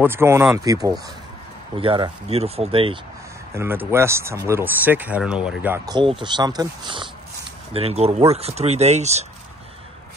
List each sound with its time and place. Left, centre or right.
0.0 s speech: centre
3.5 s speech: centre